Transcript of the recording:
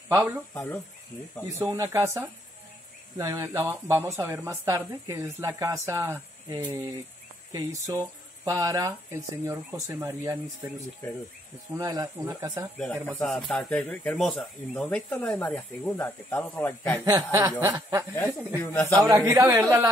Pablo. Pablo, sí, Pablo. Hizo una casa, la vamos a ver más tarde, que es la casa que hizo para el señor José María Nisperuza. Es una casa de la hermosísima. Casa, qué hermosa. Y no visto la de María Segunda, que está al otro lado de calle. Ay, eso sí, una Habrá que ir a verla.